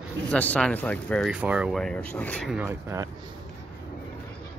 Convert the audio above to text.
That sign is like very far away or something like that.